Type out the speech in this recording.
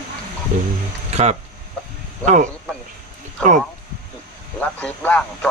อืมครับ หลักสิบมัน เอ้า สองหลักสิบล่าง